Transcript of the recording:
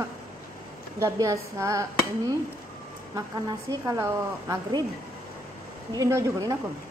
Nggak biasa ini makan nasi kalau maghrib. Di Indo juga ini aku.